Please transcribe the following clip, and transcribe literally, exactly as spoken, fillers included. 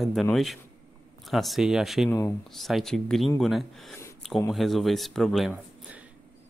Da noite, achei, achei no site gringo, né, como resolver esse problema.